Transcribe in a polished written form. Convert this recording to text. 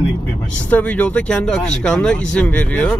Gitmeye başladı. Stabil yolda kendi akışkanlığa izin veriyor.